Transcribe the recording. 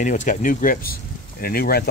It's got new grips and a new Renthal.